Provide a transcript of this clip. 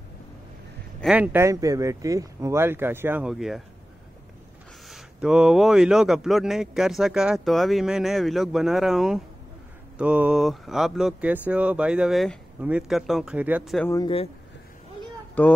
And time पे battery mobile का शाह हो गया, तो वो व्लॉग अपलोड नहीं कर सका। तो अभी मैं नया व्लॉग बना रहा हूँ। तो आप लोग कैसे हो? By the way उम्मीद करता हूँ खैरियत से होंगे। तो।